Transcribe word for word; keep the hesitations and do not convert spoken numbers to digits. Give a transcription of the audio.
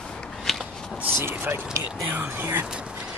Let's see if I can get down here.